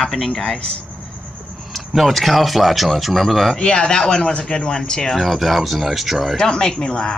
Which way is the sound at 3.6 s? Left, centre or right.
Left.